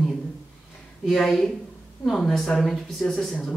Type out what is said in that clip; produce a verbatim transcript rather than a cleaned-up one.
E aí, não necessariamente precisa ser cinza.